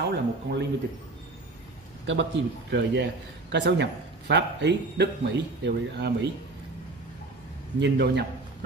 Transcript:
Là một con limited. Các bác chỉ việc rời ra cá sấu nhập Pháp, Ý, Đức, Mỹ đều Mỹ. Nhìn đồ nhập.